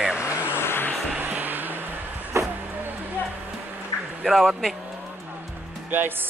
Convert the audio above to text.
Jerawat nih. Guys.